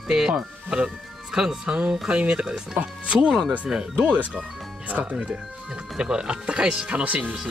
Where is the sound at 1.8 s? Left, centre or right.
Right.